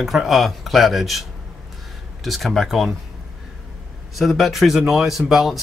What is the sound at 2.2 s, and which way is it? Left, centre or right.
Speech, centre.